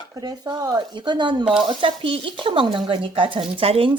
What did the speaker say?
그래서 이거는 뭐 어차피 익혀 먹는 거니까 전자레인지.